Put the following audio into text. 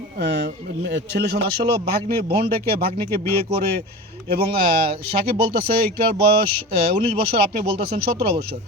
ছেলে সন্তান আসলে ভাগ্নি বোন ডেকে ভাগ্নিকে বিয়ে করে এবং সাকিব বলতেছে ইকরার বয়স 19 বছর, আপনি বলতেছেন 17 বছর।